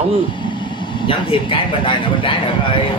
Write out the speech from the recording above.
Nhấn thêm cái bên đây là bên trái nữa coi.